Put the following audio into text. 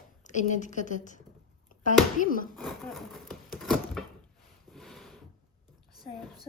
Eline dikkat et. Ben yapayım mı? Sen yapsana.